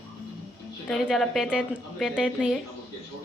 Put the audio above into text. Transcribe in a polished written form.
तरी त्याला पेता येत नाही आहे.